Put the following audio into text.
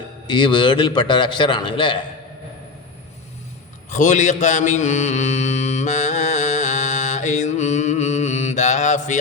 ഈ വേർഡിൽപ്പെട്ട ഒരു അക്ഷരമാണ് അല്ലേ? ഖുലിഖ മിൻ മാഇൻ ദാഫിഖ്.